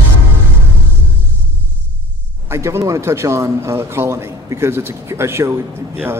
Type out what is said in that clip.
I definitely want to touch on Colony because it's a show.